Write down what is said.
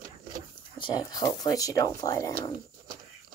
Check. Hopefully she don't fly down.